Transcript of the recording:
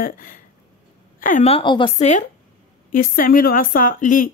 أعمى أو بصير يستعمل عصا.